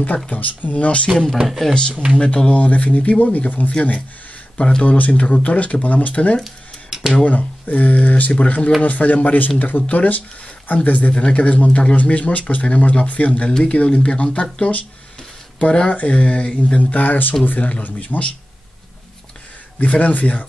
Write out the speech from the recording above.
Contactos no siempre es un método definitivo ni que funcione para todos los interruptores que podamos tener, pero bueno, si por ejemplo nos fallan varios interruptores, antes de tener que desmontar los mismos, pues tenemos la opción del líquido limpiacontactos para intentar solucionar los mismos. Diferencia.